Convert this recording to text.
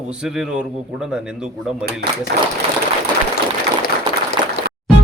ಉಸಿರಿರೋವರೆಗೂ ಕೂಡ ನಾನು ಎಂದೂ ಕೂಡ ಮರೀಲಿಕ್ಕೆ ಸಾಧ್ಯ.